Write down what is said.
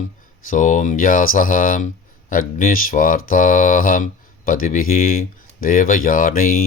சோம்யாசஹ அக்னிஷ்வார்த்தாஹ பதிபிஹி Devayanai.